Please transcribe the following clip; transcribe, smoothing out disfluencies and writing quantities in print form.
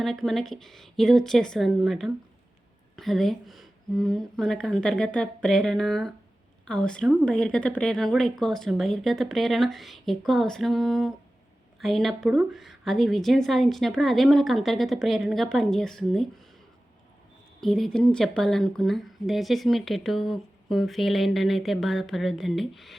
మనకి ఇది వచ్చేస్తుంది అనమాట. అదే మనకు అంతర్గత ప్రేరణ అవసరం, బహిర్గత ప్రేరణ కూడా ఎక్కువ అవసరం. బహిర్గత ప్రేరణ ఎక్కువ అవసరం అయినప్పుడు అది విజయం సాధించినప్పుడు అదే మనకు అంతర్గత ప్రేరణగా పనిచేస్తుంది. ఇదైతే నేను చెప్పాలనుకున్నా. దయచేసి మీరు టెట్ ఫెయిల్ అయ్యిండని అయితే బాధపడొద్దండి.